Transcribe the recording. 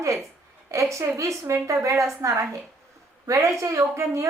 म्हणजेच 120 मिनिटं वेळ असणार आहे. वेळेचे योग्य नियोजन.